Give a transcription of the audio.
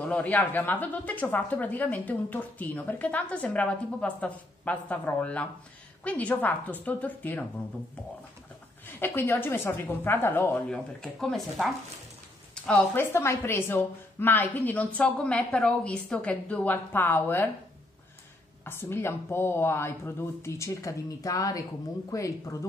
L'ho rialgamato tutto e ci ho fatto praticamente un tortino, perché tanto sembrava tipo pasta frolla. Quindi ci ho fatto sto tortino, è venuto buono. E quindi oggi mi sono ricomprata l'olio, perché come si fa? Oh, questo mai preso, mai, quindi non so com'è, però ho visto che è Dual Power, assomiglia un po' ai prodotti, cerca di imitare comunque il prodotto.